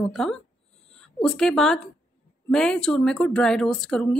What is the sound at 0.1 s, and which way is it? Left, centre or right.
A woman's voice, centre.